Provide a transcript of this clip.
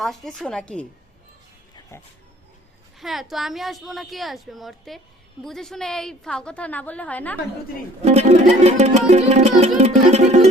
আসতেছো নাকি? হ্যাঁ, তো আমি আসবো না কে আসবে মরতে? বুঝে শুনে এই ফাও কথা না বললে হয় না?